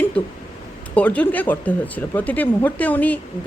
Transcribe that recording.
কিন্তু অর্জুনকে করতে হয়েছিল। প্রতিটি মুহূর্তে উনি।